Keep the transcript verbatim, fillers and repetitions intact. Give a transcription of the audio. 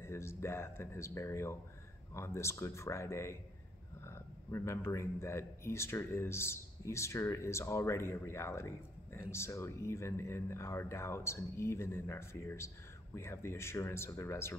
His death and his burial on this Good Friday, uh, remembering that Easter is Easter is already a reality. And so even in our doubts and even in our fears, we have the assurance of the resurrection.